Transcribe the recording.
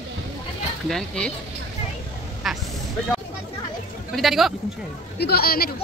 Then it's us. What did Daddy got? We got a medal.